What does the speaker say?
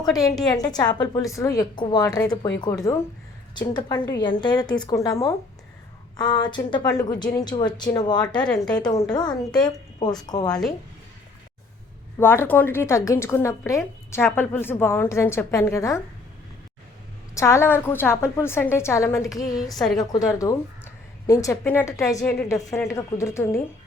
ఒకటి ఏంటి అంటే చేపల పులుసులో ఎక్కువ వాటర్ అయితే పోయకూడదు. చింతపండు ఎంతైతే తీసుకుంటామో ఆ చింతపండు గుజ్జు నుంచి వచ్చిన వాటర్ ఎంతైతే ఉంటుందో అంతే పోసుకోవాలి. వాటర్ క్వాంటిటీ తగ్గించుకున్నప్పుడే చేపల పులుసు బాగుంటుందని చెప్పాను కదా. చాలా వరకు చేపల పులుసు అంటే చాలామందికి సరిగా కుదరదు. నేను చెప్పినట్టు ట్రై చేయండి, డెఫినెట్గా కుదురుతుంది.